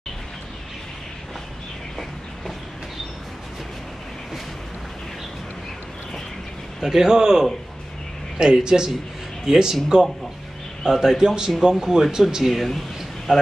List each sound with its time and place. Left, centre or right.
6.8 s speech: centre
10.8 s speech: centre
12.5 s speech: centre
13.3 s speech: right